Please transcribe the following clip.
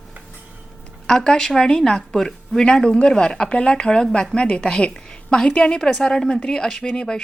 आकाशवाणी नागपूर, वीणा डोंगरवार आपल्याला ठळक बातम्या देत आहे. माहिती आणि प्रसारण मंत्री अश्विनी.